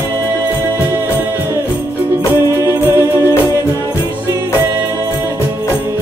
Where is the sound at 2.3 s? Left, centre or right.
Right.